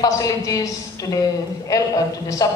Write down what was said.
Facilities to the sub.